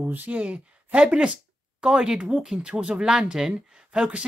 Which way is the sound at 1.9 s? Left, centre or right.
Right.